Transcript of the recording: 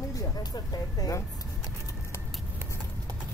Media. That's okay, thanks. No?